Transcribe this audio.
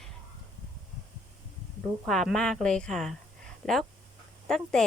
รู้ความมากเลยค่ะ แล้ว ตั้งแต่